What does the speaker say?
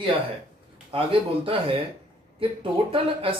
है। आगे बोलता है कि टोटल।